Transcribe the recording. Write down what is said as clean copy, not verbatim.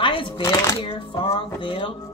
Why is veil here? Fog, veil.